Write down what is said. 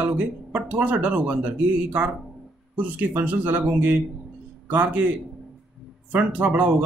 लोगे, बट थोड़ा सा डर होगा अंदर कि ये कार कुछ उसके फंक्शंस अलग होंगे, कार के फ्रंट थोड़ा बड़ा होगा।